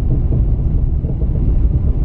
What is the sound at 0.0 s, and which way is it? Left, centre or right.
Vehicle, centre.